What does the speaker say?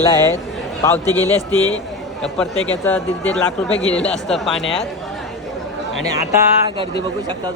आहेत. पावती गेली असती तर प्रत्येकाचं 1.5-1.5 लाख रुपये गेलेलं असतं पाण्यात. आणि आता गर्दी बघू शकता.